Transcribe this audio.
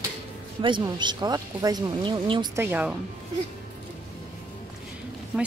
Возьму шоколадку, возьму, не устояла. Мы